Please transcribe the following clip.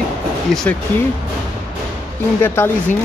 Isso aqui e um detalhezinho.